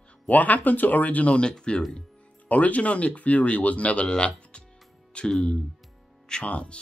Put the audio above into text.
What happened to original Nick Fury? Original Nick Fury was never left to chance.